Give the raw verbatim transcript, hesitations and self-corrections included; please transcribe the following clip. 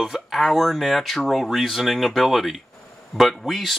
Our natural reasoning ability. But we